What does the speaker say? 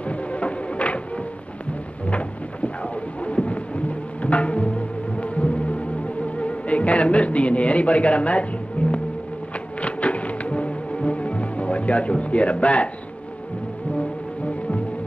Hey, kind of misty in here. Anybody got a match? Oh, watch out, you'll scare the bats.